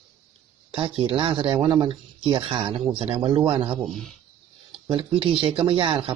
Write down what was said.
ถ้าขีดล่างแสดงว่าน้ำมันเกียร์ขาดนะครับผมแสดงว่ารั่วนะครับผม วิธีเช็คก็ไม่ยากนะครับ